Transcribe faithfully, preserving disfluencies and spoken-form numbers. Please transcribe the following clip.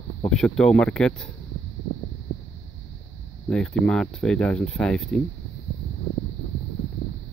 Op Château Marquette, negentien maart tweeduizend vijftien.